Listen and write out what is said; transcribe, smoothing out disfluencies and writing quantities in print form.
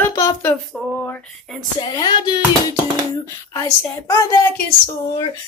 Up off the floor and said, how do you do? I said, my back is sore.